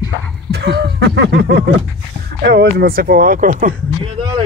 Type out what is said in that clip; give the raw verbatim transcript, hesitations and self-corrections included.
Evo, vozimo se polako. Nije daleko.